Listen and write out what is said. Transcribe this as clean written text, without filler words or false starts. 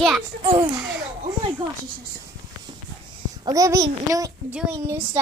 Yeah. Oh my gosh, this is. We're gonna be doing new stuff.